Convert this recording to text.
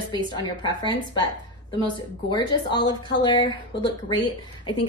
Based on your preference, but the most gorgeous olive color would look great. I think.